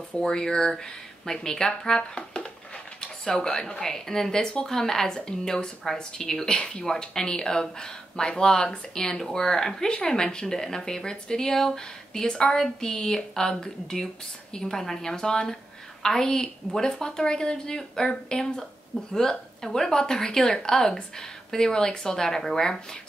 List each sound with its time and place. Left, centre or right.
0.2 s a woman's voice: centre
3.8 s a woman's voice: centre